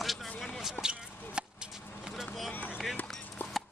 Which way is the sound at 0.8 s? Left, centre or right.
Centre.